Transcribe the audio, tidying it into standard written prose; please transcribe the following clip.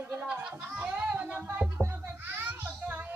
Eh, wala pa, hindi ko na pa yung pagkain.